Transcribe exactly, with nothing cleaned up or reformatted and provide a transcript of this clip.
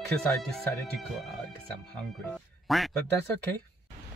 Because I decided to go out because I'm hungry. But that's okay.